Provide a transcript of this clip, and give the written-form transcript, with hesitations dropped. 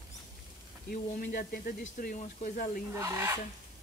E o homem ainda tenta destruir umas coisas lindas dessa.